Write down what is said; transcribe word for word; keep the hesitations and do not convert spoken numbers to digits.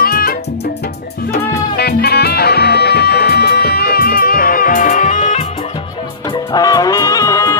(no speech)